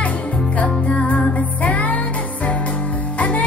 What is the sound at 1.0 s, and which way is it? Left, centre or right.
Music, left.